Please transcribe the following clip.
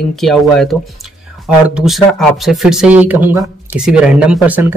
Link किया हुआ है तो। और दूसरा आपसे फिर से यही कहूँगा, किसी भी रैंडम पर्सन का।